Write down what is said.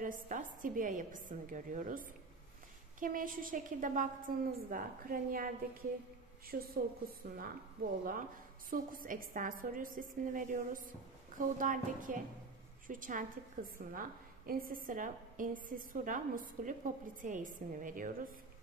Tuberositas tibia yapısını görüyoruz. Kemiğe şu şekilde baktığınızda kraniyaldeki şu sulkusuna, bu oluğa sulcus extensorius ismini veriyoruz. Kaudaldeki şu çentik kısmına incisura musculi poplitei ismini veriyoruz.